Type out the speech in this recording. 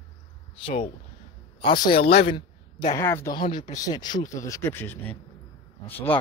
So I'll say 11 that have the 100% truth of the scriptures, man. That's a lot.